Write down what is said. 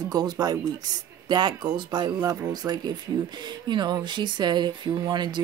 Goes by weeks. That goes by levels. Like if you, you know, she said if you want to do